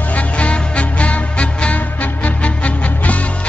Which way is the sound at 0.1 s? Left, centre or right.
Left.